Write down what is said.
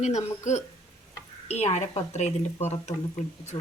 ഇനി നമുക്ക് ഈ അരപ്പത്ര ഇതിന്റെ പുറത്തൊന്ന് പിടിപ്പിച്ചു.